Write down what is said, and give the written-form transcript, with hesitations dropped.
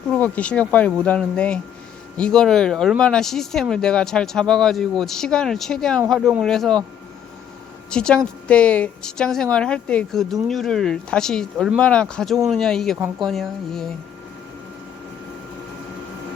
10%밖에 실력 발휘 못 하는데 이거를 얼마나 시스템을 내가 잘 잡아가지고 시간을 최대한 활용을 해서 직장 생활 할 때 그 능률을 다시 얼마나 가져오느냐, 이게 관건이야, 이게.